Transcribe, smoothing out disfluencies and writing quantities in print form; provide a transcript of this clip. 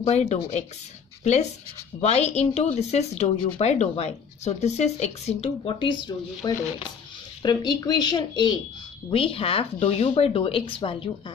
By dou x plus y into this is dou u by dou y. So this is x into what is dou u by dou x. From equation A we have dou u by dou x value.